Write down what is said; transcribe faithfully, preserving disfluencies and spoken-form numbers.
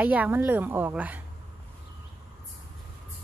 อย่างมันเริ่มออกละ